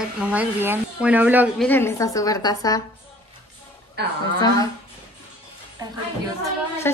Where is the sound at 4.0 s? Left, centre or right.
Right.